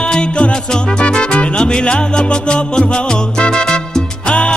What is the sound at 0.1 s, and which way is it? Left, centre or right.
Music, left.